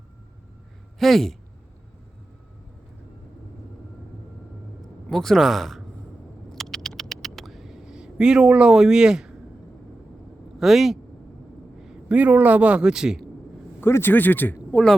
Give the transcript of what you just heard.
헤이. 목순아. 위로 올라와, 위에. 어이? 위로 올라와봐. 그렇지. 그렇지, 그렇지, 그렇지. 올라와.